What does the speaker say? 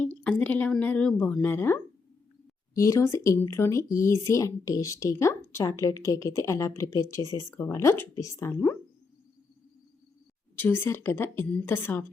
అందరు ఎలా ఉన్నారు? బాగున్నారా? ఈరోజు ఇంట్లోనే ఈజీ అండ్ టేస్టీగా చాక్లెట్ కేక్ అయితే ఎలా ప్రిపేర్ చేసేసుకోవాలో చూపిస్తాను. చూశారు కదా ఎంత సాఫ్ట్.